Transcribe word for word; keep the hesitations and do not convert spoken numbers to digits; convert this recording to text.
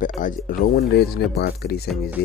आज Roman Reigns ने बात करी सैमी।